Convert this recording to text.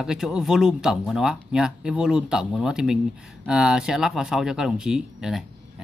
Cái chỗ volume tổng của nó nha, cái volume tổng của nó thì mình sẽ lắp vào sau cho các đồng chí. Đây này.